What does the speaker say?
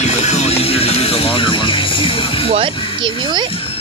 But it's a little easier to use a longer one. What? Give you it?